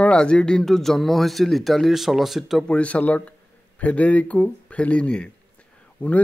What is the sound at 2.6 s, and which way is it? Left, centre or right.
A man's voice, centre.